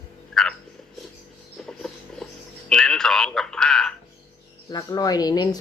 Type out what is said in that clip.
ครับ เน้น2กับ5 หลักร้อยนี่เน้น